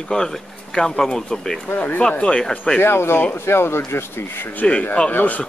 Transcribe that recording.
Cose, campa molto bene. Fatto è, aspetta, si autogestisce. Sì, oh, non